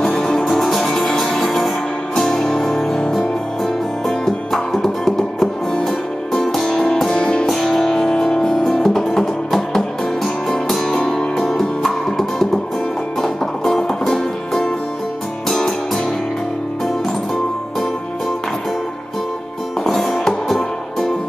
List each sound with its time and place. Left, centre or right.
0.0 s music: centre
4.5 s music: centre
7.4 s music: centre
19.8 s music: centre